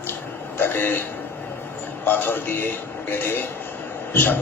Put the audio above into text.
তাকে পাথর দিয়ে বেঁধে।